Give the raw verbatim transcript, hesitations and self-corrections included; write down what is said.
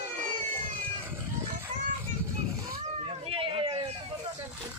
Iya, iya, iya.